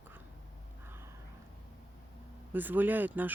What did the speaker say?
Визволяють нашу.